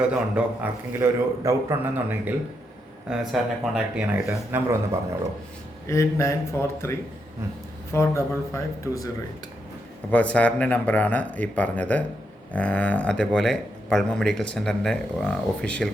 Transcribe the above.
ഉണ്ടോ? ആർക്കെങ്കിലും ഒരു ഡൗട്ട് ഉണ്ടെന്നുണ്ടെങ്കിൽ സാറിനെ കോൺടാക്ട് ചെയ്യാനായിട്ട് നമ്പർ ഒന്ന് പറഞ്ഞോളൂ. 8943455208. അപ്പോൾ സാറിന്റെ നമ്പറാണ് ഈ പറഞ്ഞത്. അതേപോലെ പൾമോ മെഡിക്കൽ സെൻറ്ററിന്റെ ഒഫീഷ്യൽ.